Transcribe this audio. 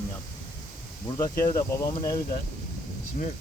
Yaptım. Buradaki ev de babamın evi de. Şimdi.